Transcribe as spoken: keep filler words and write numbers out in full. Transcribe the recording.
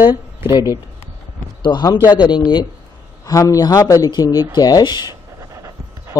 Credit. तो हम क्या करेंगे, हम यहाँ पर लिखेंगे कैश।